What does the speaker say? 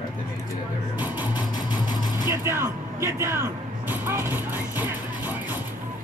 They nearly did it. There we go. Get down! Get down! Oh, shit!